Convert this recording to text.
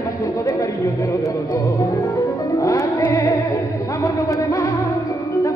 Surco de cariño lleno de dolor. Aquel amor no vuelve más.